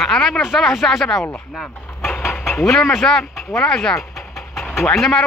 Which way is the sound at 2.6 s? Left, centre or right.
Centre.